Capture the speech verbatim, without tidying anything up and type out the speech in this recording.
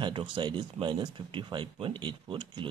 Hydroxide is minus fifty-five point eight four kilo.